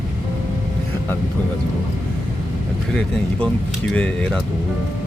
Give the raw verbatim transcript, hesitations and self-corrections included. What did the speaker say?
안 통해가지고 그래, 그냥 이번 기회에라도.